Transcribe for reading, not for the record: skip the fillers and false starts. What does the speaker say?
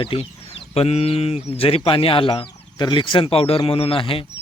पण जरी पाणी आला तर लिक्सन पावडर म्हणून आहे.